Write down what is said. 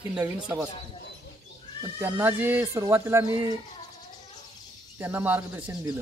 ही नवीन सभासद आहेत. पण त्यांना जे सुरुवातीला मी त्यांना मार्गदर्शन दिलं.